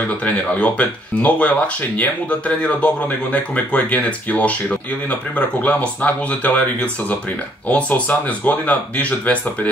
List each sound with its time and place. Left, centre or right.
0.2 s speech: centre